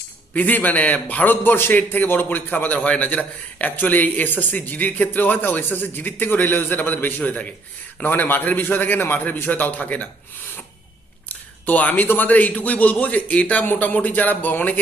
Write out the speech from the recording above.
পৃথিবী মানে ভারতবর্ষে এর থেকে বড় পরীক্ষা আমাদের হয় না, যেটা অ্যাকচুয়ালি এই এসএসসি জিডির ক্ষেত্রেও হয়, তাও এসএসসি জিডির থেকেও রেলওয়েজের আমাদের বেশি হয়ে থাকে, কারণ ওখানে মাঠের বিষয় থাকে না, মাঠের বিষয় তাও থাকে না। তো আমি তোমাদের এইটুকুই বলবো যে এটা মোটামুটি যারা অনেকে।